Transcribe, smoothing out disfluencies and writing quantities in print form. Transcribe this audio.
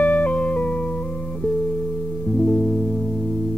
(no speech)